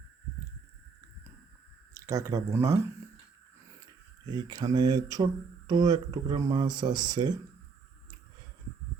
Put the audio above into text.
কাঁকড়া ভুনা। এইখানে ছোট্ট এক টুকরা মাছ আছে।